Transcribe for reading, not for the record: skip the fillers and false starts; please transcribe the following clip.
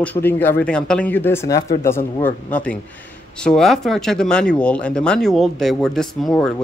Troubleshooting everything. I'm telling you this, and after it doesn't work, nothing. So after I checked the manual, and the manual, they were this more.